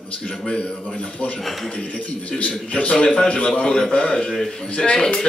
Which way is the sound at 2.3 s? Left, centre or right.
Left.